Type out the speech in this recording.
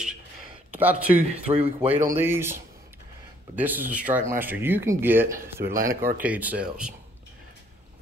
It's about a 2-3 week wait on these, but this is the Strikemaster you can get through Atlantic Arcade Sales.